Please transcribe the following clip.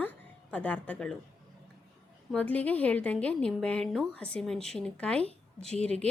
ಪದಾರ್ಥಗಳು. ಮೊದಲಿಗೆ ಹೇಳ್ದಂಗೆ ನಿಂಬೆಹಣ್ಣು, ಹಸಿಮೆಣಸಿನಕಾಯಿ, ಜೀರಿಗೆ.